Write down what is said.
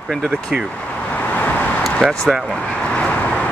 Into the cube. That's that one.